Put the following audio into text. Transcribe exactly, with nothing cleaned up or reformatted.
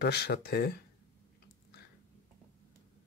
সাথে।